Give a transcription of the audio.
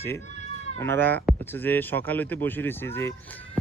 ওনারা হচ্ছে যে সকাল হইতে বসে রয়েছে যে।